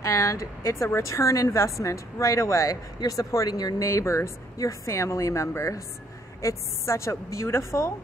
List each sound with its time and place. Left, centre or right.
0.0 s a woman's voice: left
3.9 s a woman's voice: left